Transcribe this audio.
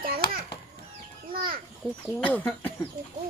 Cú cú.